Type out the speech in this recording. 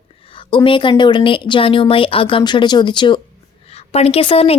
ഉമയെ കണ്ട ഉടനെ ജാനുവുമായി ആകാംക്ഷയോടെ ചോദിച്ചു, പണിക്കർ സാറിന്.